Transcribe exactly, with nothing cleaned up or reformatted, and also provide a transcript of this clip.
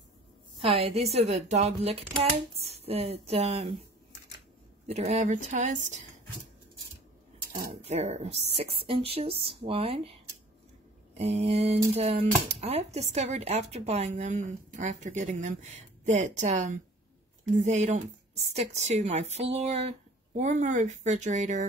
Hi, these are the dog lick pads that, um, that are advertised. Uh, they're six inches wide, and um, I've discovered after buying them, or after getting them, that um, they don't stick to my floor or my refrigerator.